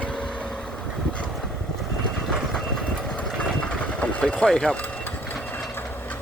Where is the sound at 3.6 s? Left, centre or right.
Centre.